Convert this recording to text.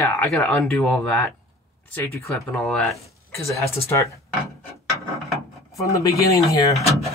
Yeah, I gotta undo all that safety clip and all that, because it has to start from the beginning here.